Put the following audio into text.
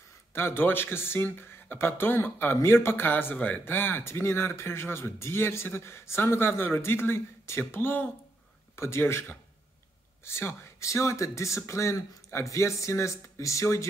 Да, дочка, сын. А потом мир показывает, да, тебе не надо переживать, диет, все это. Самое главное, родители, тепло, поддержка. Все это дисциплина, ответственность, все идет.